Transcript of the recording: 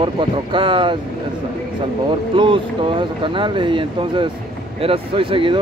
4K, Salvador Plus, todos esos canales, y entonces soy seguidor.